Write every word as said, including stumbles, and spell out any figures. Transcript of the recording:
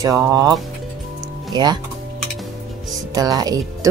Kocok ya. Setelah itu.